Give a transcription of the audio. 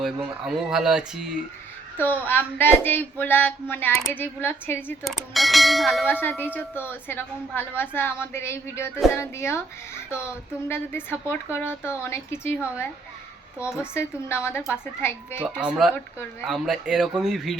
এবং আমিও ভালো আছি। তো আমরা যেই ব্লগ, মানে আগে যেই ব্লগ ছেড়েছি, তো তোমরা খুবই ভালোবাসা দিয়েছো, তো সেরকম ভালোবাসা আমাদের এই ভিডিওতে যেন দিও। তো তোমরা যদি সাপোর্ট করো তো অনেক কিছুই হবে। তো অবশ্যই তোমরা আমাদের পাশে থাকবে, তো একটু সাপোর্ট করবে। আমরা এরকমই ভিডিও।